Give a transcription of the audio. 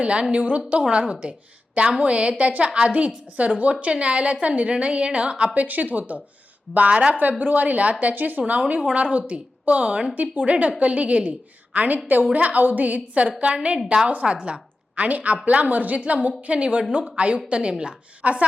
निवृत्त होणार होते. त्यामुळे त्याच्या आधीच सर्वोच्च न्यायालयाचा निर्णय येणं अपेक्षित होतं. 12 फेब्रुवारीला त्याची सुनावणी होणार होती, पण ती पुढे ढकलली गेली आणि तेवढ्या अवधीत सरकारने डाव साधला आणि आपला मर्जीतला मुख्य निवडणूक आयुक्त नेमला. असा.